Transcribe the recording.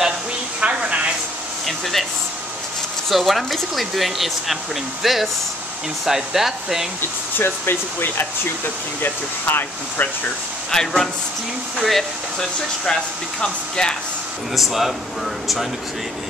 That we carbonize into this. So what I'm basically doing is I'm putting this inside that thing. It's just basically a tube that can get to high temperatures. I run steam through it, so the switchgrass becomes gas. In this lab, we're trying to create a